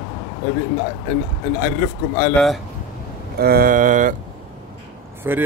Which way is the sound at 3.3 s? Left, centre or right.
Right.